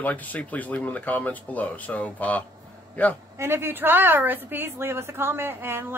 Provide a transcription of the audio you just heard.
Like to see, please leave them in the comments below. So, yeah. And if you try our recipes, leave us a comment and